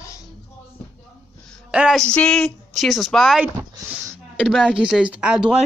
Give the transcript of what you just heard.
And as you see, she's a spine. In the back it says, do I